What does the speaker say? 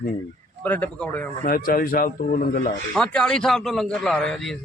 بریڈ پکوڑیاں دا۔ میں 40 سال توں لنگر لا رہیا۔ ہاں، 40 سال توں لنگر لا رہے آ جی اسیں۔